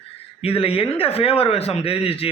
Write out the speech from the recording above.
இதில் எங்கே ஃபேவரிசம் தெரிஞ்சிச்சு?